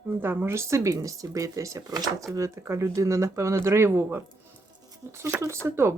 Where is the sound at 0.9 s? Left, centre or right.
Right.